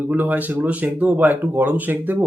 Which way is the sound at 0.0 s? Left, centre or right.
Right.